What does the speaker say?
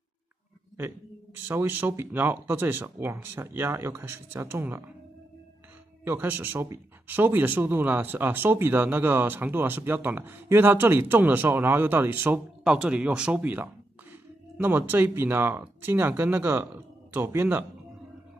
哎，稍微收笔，然后到这里时候往下压，又开始加重了，又开始收笔。收笔的速度呢是收笔的那个长度呢是比较短的，因为它这里重的时候，然后又到这里收，到这里又收笔了。那么这一笔呢，尽量跟那个左边的。